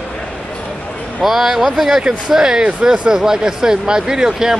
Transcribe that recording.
Well, one thing I can say is this, is like I said, my video camera.